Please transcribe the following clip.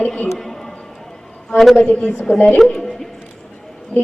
అనుమతి తీసుకున్నారు.